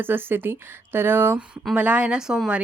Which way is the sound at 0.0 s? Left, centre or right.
Right.